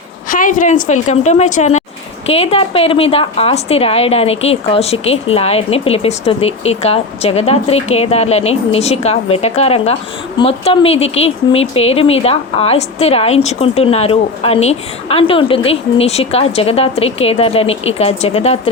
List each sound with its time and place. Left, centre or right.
0.3 s a woman's voice: left